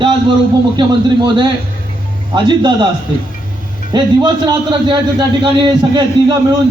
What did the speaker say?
त्याचबरोबर उपमुख्यमंत्री महोदय अजितदादा असतील, हे दिवस रात्र जे आहे ते त्या ठिकाणी हे सगळे तिघं मिळून.